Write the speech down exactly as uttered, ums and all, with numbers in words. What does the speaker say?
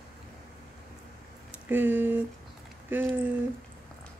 끝, 끝.